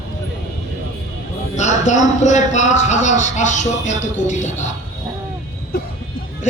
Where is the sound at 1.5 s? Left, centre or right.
Left.